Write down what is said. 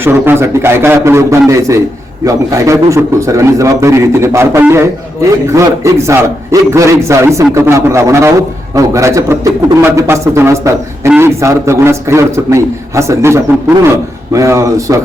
वृक्षारोपणासाठी काय काय आपल्याला योगदान द्यायचं आहे किंवा आपण काय काय करू शकतो, सर्वांनी जबाबदारी रीतीने पार पाडली आहे. एक घर एक झाड, एक घर एक झाड ही संकल्पना आपण राबवणार आहोत. हो, घराच्या प्रत्येक कुटुंबातले 5-7 जण असतात, त्यांनी एक झाड जगवण्यास काही अडचण नाही. हा संदेश आपण पूर्ण.